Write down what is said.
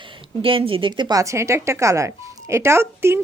গেঞ্জি দেখতে পাচ্ছেন, এটা একটা কালার, এটাও 3।